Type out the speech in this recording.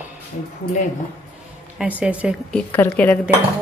फूलेगा। ऐसे ऐसे एक करके रख देना।